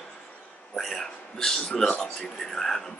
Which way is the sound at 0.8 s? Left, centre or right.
Centre.